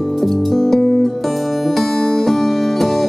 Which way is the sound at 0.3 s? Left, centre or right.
Centre.